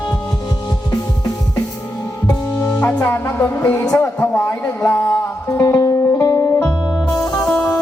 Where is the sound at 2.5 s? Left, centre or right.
Left.